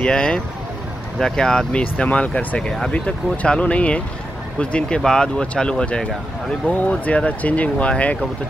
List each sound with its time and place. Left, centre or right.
0.0 s speech: centre